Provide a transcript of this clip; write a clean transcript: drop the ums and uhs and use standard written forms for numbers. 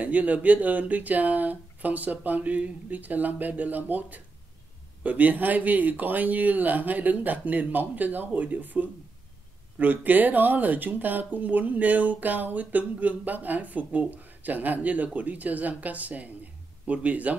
Như là biết ơn Đức cha François Pallu, Đức cha Lambert de la Motte, bởi vì hai vị coi như là hai đấng đặt nền móng cho giáo hội địa phương. Rồi kế đó là chúng ta cũng muốn nêu cao cái tấm gương bác ái phục vụ, chẳng hạn như là của Đức cha Jean Cassaigne, một vị giám.